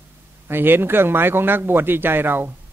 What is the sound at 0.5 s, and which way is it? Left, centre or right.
Speech, right.